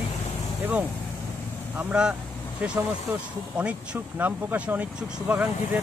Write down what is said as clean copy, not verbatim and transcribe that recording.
এবং আমরা সে সমস্ত অনিচ্ছুক, নাম প্রকাশে অনিচ্ছুক শুভাকাঙ্ক্ষীদের।